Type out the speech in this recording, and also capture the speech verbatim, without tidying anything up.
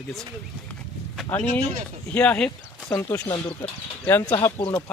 लगेच. आणि हे आहेत संतोष नांदुरकर, यांचा हा पूर्ण.